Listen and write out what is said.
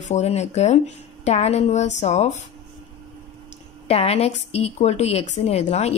4ன்னு இருக்குது. Tan inverse of tan x equal to xன்னு எழுதலாம்.